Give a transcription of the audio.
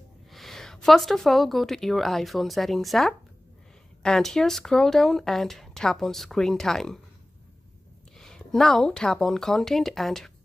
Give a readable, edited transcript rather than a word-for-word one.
First of all, go to your iPhone settings app and here scroll down and tap on screen time. Now tap on content and